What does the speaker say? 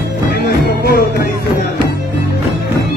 En nuestro coro tradicional.